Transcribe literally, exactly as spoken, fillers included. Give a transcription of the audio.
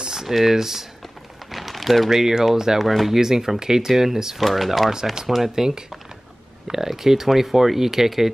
This is the radiator hose that we're gonna be using from K-Tune. This is for the R S X one, I think. Yeah, K twenty-four E K K.